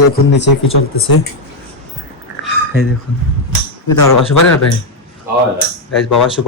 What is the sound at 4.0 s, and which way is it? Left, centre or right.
Speech, left.